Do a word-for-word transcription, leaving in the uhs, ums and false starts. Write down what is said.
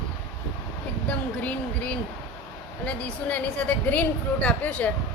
એકદમ green green. અને દીસુને એની સાથે ગ્રીન ફ્રૂટ આપ્યું છે.